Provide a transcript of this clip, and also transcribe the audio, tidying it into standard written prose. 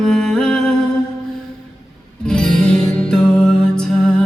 อ เพียงตัวเธอ